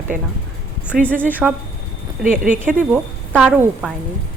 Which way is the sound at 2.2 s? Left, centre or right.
Right.